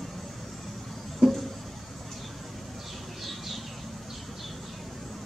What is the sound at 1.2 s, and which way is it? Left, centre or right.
Music, centre.